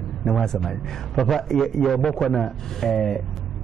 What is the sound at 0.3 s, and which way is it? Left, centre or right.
A man's voice, centre.